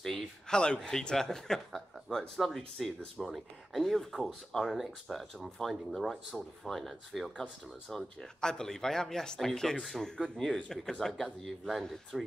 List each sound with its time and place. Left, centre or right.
0.0 s speech: centre
4.6 s speech: centre
5.0 s speech: centre
7.9 s speech: centre
10.0 s speech: centre
11.4 s speech: centre